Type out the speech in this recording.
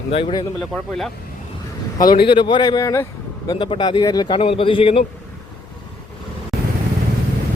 എന്താ ഇവിടെയൊന്നും വലിയ കുഴപ്പമില്ല. അതുകൊണ്ട് ഇതൊരു പോരായ്മയാണ്. ബന്ധപ്പെട്ട അധികാരികൾ കാണുമെന്ന് പ്രതീക്ഷിക്കുന്നു.